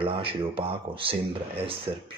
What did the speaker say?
Placido e opaco sembra esser più.